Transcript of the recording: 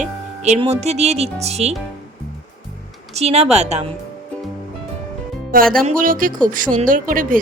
এর মধ্যে দিয়ে দিচ্ছি চীনা বাদাম। বাদামগুলোকে খুব সুন্দর করে ভেজে।